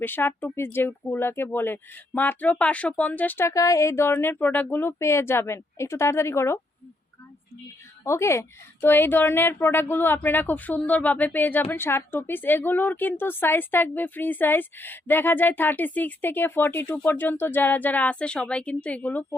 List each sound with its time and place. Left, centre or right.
0.0 s a woman's voice: left
3.4 s speech: left
8.0 s a woman's voice: left